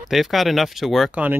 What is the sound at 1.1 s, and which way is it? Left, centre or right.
Speech, right.